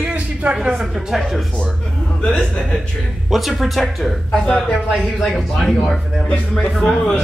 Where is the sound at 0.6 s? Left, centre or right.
Centre.